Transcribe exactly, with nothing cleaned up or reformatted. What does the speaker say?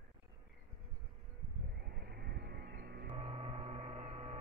(no speech)